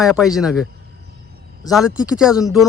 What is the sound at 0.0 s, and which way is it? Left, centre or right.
Speech, centre.